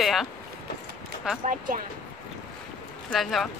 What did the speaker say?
Hả? Hả? Ba chàng. Là sao?